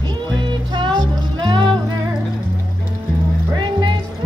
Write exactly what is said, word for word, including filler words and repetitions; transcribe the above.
Each other louder. Bring me.